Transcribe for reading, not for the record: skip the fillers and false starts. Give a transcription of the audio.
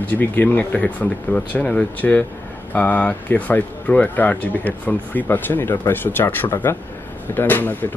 GB gaming একটা headphone দেখতে পাচ্ছেন, এটা হচ্ছে K5 Pro, একটা 8 GB headphone free পাচ্ছেন। এটার প্রাইস হচ্ছে 800 টাকা। এটা আমি ওনাকে।